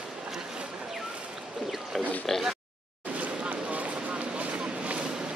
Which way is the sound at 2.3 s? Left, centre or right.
Centre.